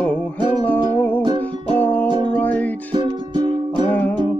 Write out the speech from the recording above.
Hello, all right. I'll.